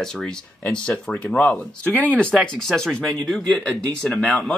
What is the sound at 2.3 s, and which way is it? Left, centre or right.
Speech, centre.